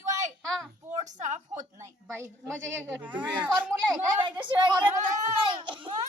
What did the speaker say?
हा. पोट साफ होत नाही. बाई, म्हणजे हे फॉर्म्युला आहे का? त्याच्याशिवाय येतच नाही.